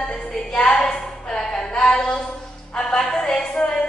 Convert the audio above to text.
Llaves para candados. Aparte de esto, es